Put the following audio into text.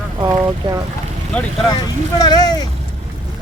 Okay ಅಣ್ಣ. ನೋಡಿ ಕರ.